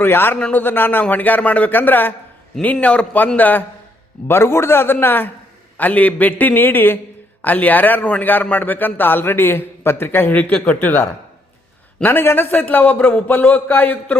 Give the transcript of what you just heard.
ಯಾರನ್ನ ಅನ್ನೋದು ನಾನು ಹೊಣೆಗಾರ ಮಾಡ್ಬೇಕಂದ್ರೆ ನಿನ್ನೆ ಅವ್ರ ಪಂದ ಬರ್ಗುಡ್ದ ಅದನ್ನು ಅಲ್ಲಿ ಭೇಟಿ ನೀಡಿ ಅಲ್ಲಿ ಯಾರ್ಯಾರನ್ನ ಹೊಣೆಗಾರ ಮಾಡ್ಬೇಕಂತ ಆಲ್ರೆಡಿ ಪತ್ರಿಕಾ ಹೇಳಿಕೆ ಕೊಟ್ಟಿದ್ದಾರೆ. ನನಗೆ ಅನಿಸ್ತೈತ್ಲ, ಒಬ್ಬರು ಉಪಲೋಕಾಯುಕ್ತರು.